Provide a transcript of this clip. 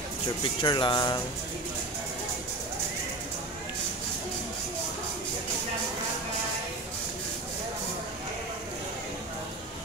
Picture picture lang.